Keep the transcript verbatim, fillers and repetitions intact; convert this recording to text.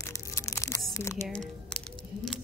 Let's see here.